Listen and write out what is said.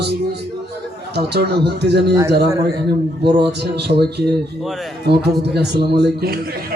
তার চরণে ভক্তি জানিয়ে যারা আমার এখানে বড় আছেন সবাইকে আমার পক্ষ থেকে আসসালামু আলাইকুম।